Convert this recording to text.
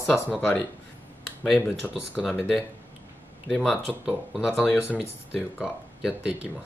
朝はその代わり、塩分ちょっと少なめで、ちょっとお腹の様子見つつというか、やっていきます。